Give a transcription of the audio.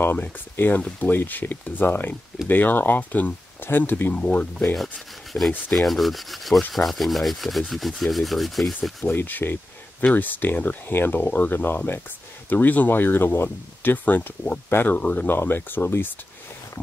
And blade shape design. They are often tend to be more advanced than a standard bushcrafting knife that, as you can see, has a very basic blade shape, very standard handle ergonomics. The reason why you're going to want different or better ergonomics, or at least